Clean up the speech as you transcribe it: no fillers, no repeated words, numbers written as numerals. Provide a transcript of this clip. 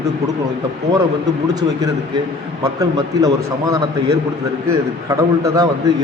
கொடுக்கணும். இந்த போரை வந்து முடிச்சு வைக்கிறதுக்கு, மக்கள் மத்தியில் ஒரு சமாதானத்தை ஏற்படுத்துறதுக்கு இது கடவுள்கிட்ட தான் வந்து.